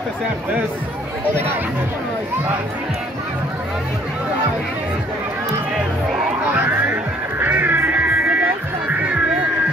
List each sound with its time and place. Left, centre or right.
6.4 s music: right
8.8 s music: centre